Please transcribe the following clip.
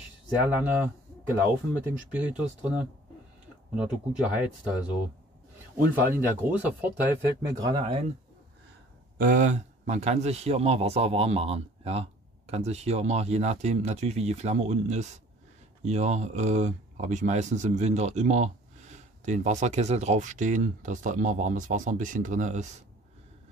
Sehr lange gelaufen mit dem Spiritus drinne und hat gut geheizt. Also. Und vor allem der große Vorteil fällt mir gerade ein, man kann sich hier immer Wasser warm machen. Ja, kann sich hier immer, je nachdem natürlich wie die Flamme unten ist, hier habe ich meistens im Winter immer den Wasserkessel drauf stehen, dass da immer warmes Wasser ein bisschen drin ist.